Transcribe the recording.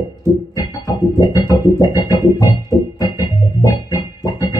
(no speech)